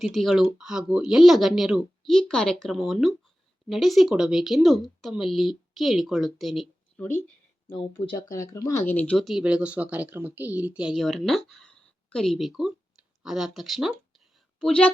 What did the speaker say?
ಅತಿಥಿಗಳು ಹಾಗೂ ಎಲ್ಲ ಗಣ್ಯರು ಈ ಕಾರ್ಯಕ್ರಮವನ್ನು ನಡೆಸಿಕೊಡಬೇಕೆಂದು ತಮ್ಮಲ್ಲಿ ಕೇಳಿಕೊಳ್ಳುತ್ತೇನೆ. ನೋಡಿ, ನಾವು ಪೂಜಾ ಕಾರ್ಯಕ್ರಮ ಹಾಗೆಯೇ ಜ್ಯೋತಿ ಬೆಳಗಿಸುವ ಕಾರ್ಯಕ್ರಮಕ್ಕೆ ಈ ರೀತಿಯಾಗಿ ಅವರನ್ನು ಕರೀಬೇಕು. ಅದಾದ ತಕ್ಷಣ ಪೂಜಾ.